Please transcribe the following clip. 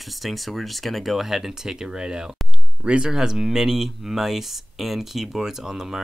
Interesting, so we're just going to go ahead and take it right out. Razer has many mice and keyboards on the market.